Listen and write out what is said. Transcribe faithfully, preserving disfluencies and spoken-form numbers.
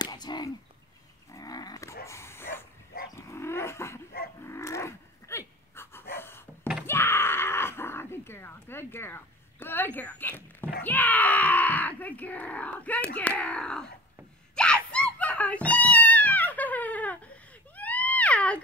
Getting. Yeah! Good girl, good girl, good girl. Get. Yeah! Good girl, good girl. That's super! Yeah! Yeah!